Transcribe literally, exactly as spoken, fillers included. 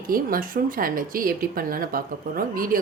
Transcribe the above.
Mushroom sandwich எப்படி பண்ணலான்னு பார்க்க போகிறோம். வீடியோ.